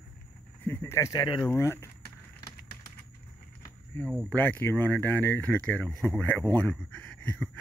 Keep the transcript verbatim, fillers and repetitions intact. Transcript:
That's that other runt. You know, Blackie running down there. Look at him. That one.